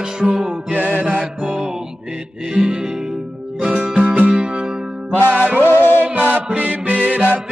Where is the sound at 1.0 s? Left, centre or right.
Right.